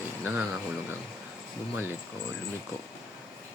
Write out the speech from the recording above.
Nangangahulugang bumalik o lumiko.